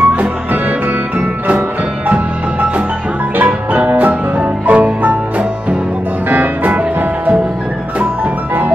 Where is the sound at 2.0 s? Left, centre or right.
Right.